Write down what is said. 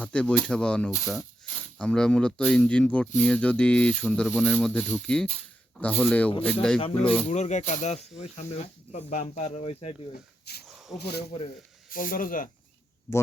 হাতে বৈঠা বাওয়া নৌকা। আমরা মূলত ইঞ্জিন বোট নিয়ে যদি সুন্দরবনের মধ্যে ঢুকি তাহলে ওয়াইল্ড লাইফগুলো বুড়োর গায়ে কাদা আছে, ওই সামনে বাম্পার ওই সাইডে, ওই উপরে উপরে কল দরজা।